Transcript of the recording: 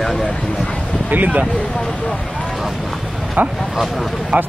ಎಲ್ಲಿಂದ? ಹಾಂ.